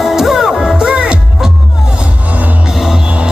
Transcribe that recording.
2, 3.